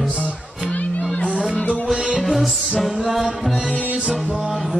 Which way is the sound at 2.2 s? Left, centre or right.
Centre.